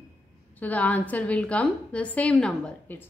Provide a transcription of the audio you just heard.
So the answer will come the same number. It's